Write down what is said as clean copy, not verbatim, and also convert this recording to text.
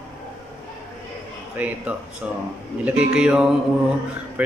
Okay, ito. So, nilagay ko yung